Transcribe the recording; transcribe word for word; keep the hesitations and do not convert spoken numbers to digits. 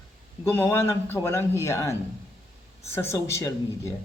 Gumawa ng kawalang hiyaan sa social media.